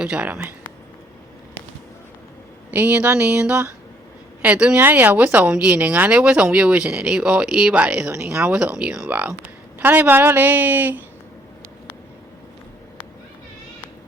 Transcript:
လုပ်ကြတော့မယ်နေရင်သွားနေရင်သွား။အဲသူများတွေကဝတ်စုံပြည့်နေငါလည်းဝတ်စုံပြည့်ဝတ်ချင်တယ်လေ။အော်အေးပါတယ်ဆိုနေငါဝတ်စုံပြည့်မပါဘူး။ထားလိုက်ပါတော့လေ။